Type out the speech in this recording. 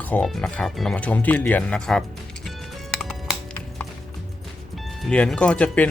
ขอบนะครับ เรามาชมที่เหรียญนะครับ เหรียญก็จะเป็น